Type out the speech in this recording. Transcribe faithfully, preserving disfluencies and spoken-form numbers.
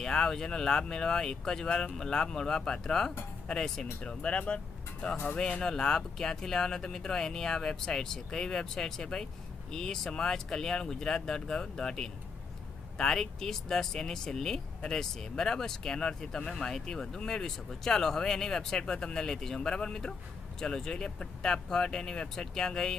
આ યોજનાનો લાભ મેળવવા એક જ વાર લાભ મળવા પાત્ર રહેશે મિત્રો, બરાબર? તો હવે એનો લાભ ક્યાંથી લેવાનો? તો મિત્રો, એની આ વેબસાઇટ છે. કઈ વેબસાઇટ છે ભાઈ? ઈ સમાજ કલ્યાણ Gujarat dot gov dot in. તારીખ ત્રીસ દસ એની છેલ્લી રહેશે, બરાબર? સ્કેનરથી તમે માહિતી વધુ મેળવી શકો. ચાલો, હવે એની વેબસાઇટ પર તમને લેતી જાઉં, બરાબર મિત્રો? ચલો, જોઈ લે ફટાફટ, એની વેબસાઇટ ક્યાં ગઈ?